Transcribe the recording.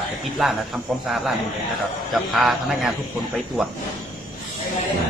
จะปิดร้านนะทำความสะอาดร้านหมดเลย แล้วก็จะพาพนักงานทุกคนไปตรวจ